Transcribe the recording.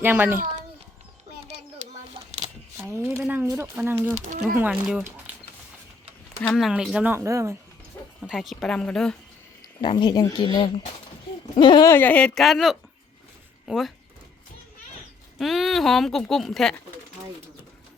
ยังบัดนี้ แม่เดินดูมาบอก ไปนั่งอยู่ลูกไปนั่งอยู่อยู่หวนอยู่ ทำนั่งเล่นกับน้องเด้อมัน มาถ่ายคลิปประดำกันเด้อ ประดำเห็ดยังกินเลย เอออย่าเหตุกันลูก โอ้ย หอมกลุ่มๆแท้ เปิดไพ่